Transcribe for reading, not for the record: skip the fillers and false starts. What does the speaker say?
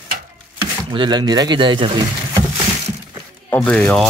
मुझे लग नहीं रहा कि जाए छतरी। अबे यार।